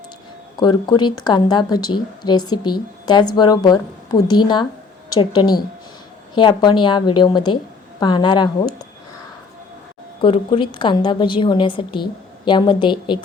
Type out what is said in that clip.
कुरकुरीत कांदा भजी रेसिपी, त्याचबरोबर पुदिना चटणी हे आपण या व्हिडिओमध्ये पाहणार आहोत. कुरकुरीत कांदा भजी होण्यासाठी यामध्ये एक